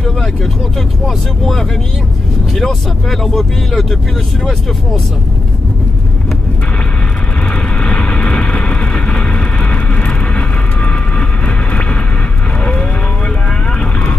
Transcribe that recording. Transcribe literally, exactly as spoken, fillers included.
Le Mac trente-trois zéro un Rémi qui lance appel en mobile depuis le sud-ouest de France.